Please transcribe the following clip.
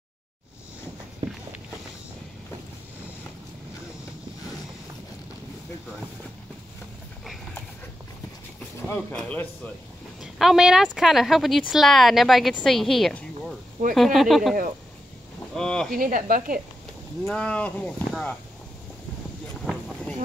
Okay, let's see. Oh man, I was kind of hoping you'd slide and everybody could see you here. You were. What can I do to help? Do you need that bucket? No, I'm going to try. Get one of my hands.